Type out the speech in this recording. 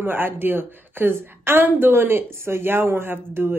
Idea, because I'm doing it so y'all won't have to do it.